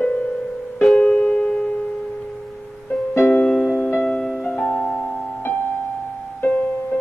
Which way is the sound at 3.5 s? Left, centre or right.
Centre.